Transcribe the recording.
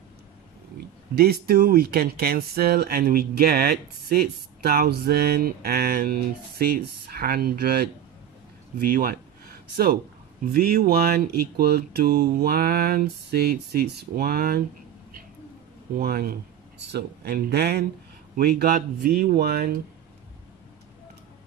These two we can cancel and we get 6,600 V1. So V1 equal to 16611. So and then we got V1.